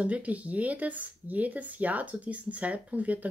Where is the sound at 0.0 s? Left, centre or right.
Right.